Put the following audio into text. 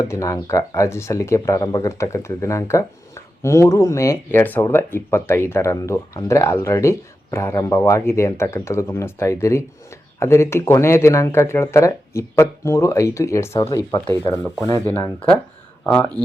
ದಿನಾಂಕ, ಅರ್ಜಿ ಸಲ್ಲಿಕೆ ಪ್ರಾರಂಭ ಆಗಿರ್ತಕ್ಕಂಥ ದಿನಾಂಕ 3 ಮೇ 2025ರಂದು, ಅಂದರೆ ಆಲ್ರೆಡಿ ಪ್ರಾರಂಭವಾಗಿದೆ ಅಂತಕ್ಕಂಥದ್ದು ಗಮನಿಸ್ತಾ ಇದ್ದೀರಿ. ಅದೇ ರೀತಿ ಕೊನೆಯ ದಿನಾಂಕ ಕೇಳ್ತಾರೆ, 23/5/2025ರಂದು ಕೊನೆಯ ದಿನಾಂಕ.